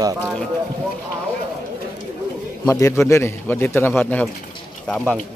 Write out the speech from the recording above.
หมัดเด็ดเพิ่นเด้อนี่ หมัดเด็ดธนพัฒน์นะครับ สามบั้ง